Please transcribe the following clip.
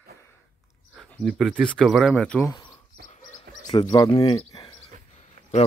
Ни притиска времето. След 2 дни трябва.